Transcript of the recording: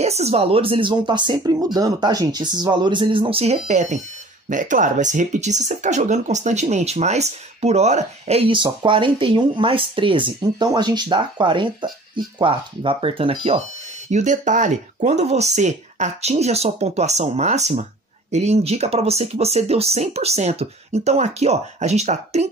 Esses valores eles vão estar sempre mudando, tá, gente? Esses valores eles não se repetem, né? Claro, vai se repetir se você ficar jogando constantemente, mas por hora é isso, ó, 41 mais 13. Então a gente dá 44. E vai apertando aqui, ó. E o detalhe, quando você atinge a sua pontuação máxima, ele indica para você que você deu 100%. Então aqui, ó, a gente está